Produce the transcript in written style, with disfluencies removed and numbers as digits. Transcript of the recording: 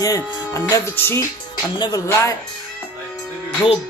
I never cheat, I never lie. No.